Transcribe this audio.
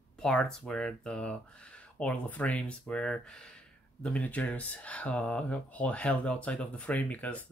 parts where the frames where the miniatures held outside of the frame, because